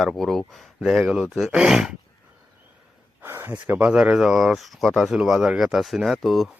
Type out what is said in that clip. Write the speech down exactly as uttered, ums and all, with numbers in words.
তারপরেও দেখা গেল যে আজকে বাজারে যাওয়ার কথা ছিল, বাজার গেতাছি না। তো।